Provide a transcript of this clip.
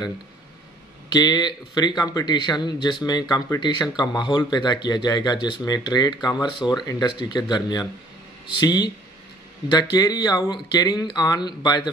के free competition, जिसमें competition का माहौल पैदा किया जाएगा, जिसमें ट्रेड, कॉमर्स और इंडस्ट्री के दरमियान। C, the carrying on by the